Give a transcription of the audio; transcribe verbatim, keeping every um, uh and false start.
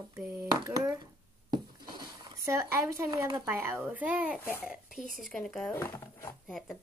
Bigger. So every time you have a bite out of it, the piece is gonna go. At the